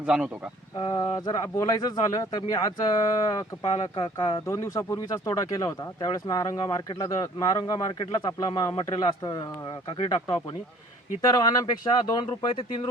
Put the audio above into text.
जाणवतो का? जर बोलायचंच झालं तर मी आज 2 दिवसापूर्वीचाच तोडा केला होता. त्यावेळेस नारंगाव मार्केटलाच आपला मटेरियल असतं, काकडी टाकतो आपण. इतर वाहनांपेक्षा 2 रुपये ते 3.